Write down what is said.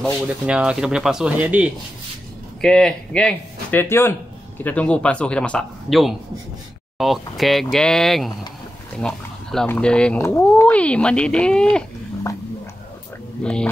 Baru dia punya, kita punya pansuh jadi. Okey, geng, stay tune. Kita tunggu pansuh kita masak. Jom. Okey, geng. Tengok dalam dia, geng. Ui, mendidih. Ni.